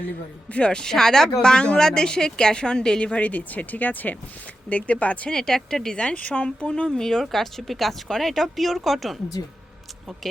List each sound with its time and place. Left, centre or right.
0.5 s speech: left
3.0 s speech: left
5.3 s speech: centre
6.1 s speech: left
6.7 s speech: centre